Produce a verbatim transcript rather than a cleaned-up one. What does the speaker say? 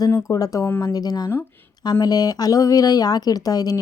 ಅದನ್ನು ಕೂಡ ತೊಗೊಂಬಂದಿದ್ದೆ ನಾನು. ಆಮೇಲೆ ಅಲೋವೆರಾ ಯಾಕೆ ಇಡ್ತಾ ಇದ್ದೀನಿ.